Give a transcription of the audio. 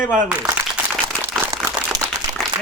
બાળકો.